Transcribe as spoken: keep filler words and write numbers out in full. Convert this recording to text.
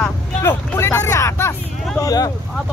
Loh, boleh dari atas. Iya.